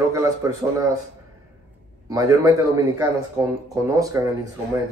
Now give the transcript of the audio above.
Creo que las personas mayormente dominicanas conozcan el instrumento.